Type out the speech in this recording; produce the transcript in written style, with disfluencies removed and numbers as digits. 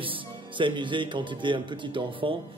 S'amuser quand tu étais un petit enfant.